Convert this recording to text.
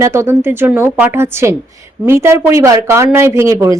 তদন্তের জন্য পাঠাচ্ছেন। মৃতার পরিবার কান্নায় ভেঙে পড়েছে।